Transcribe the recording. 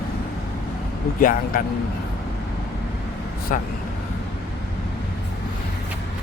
ลูกยางกัน สั่น